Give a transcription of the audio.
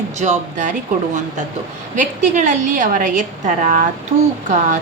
ಜವಾಬ್ದಾರಿ ಕೊಡುವಂಥದ್ದು. ವ್ಯಕ್ತಿಗಳಲ್ಲಿ ಅವರ ಎತ್ತರ, ತೂಕ.